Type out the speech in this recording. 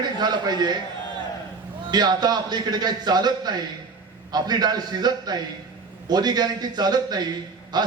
झालं पाहिजे की आता आपल्या इकडे काही चालत नाही, आपली डाळ शिजत नाही, मोदी गॅरंटी चालत नाही. हा.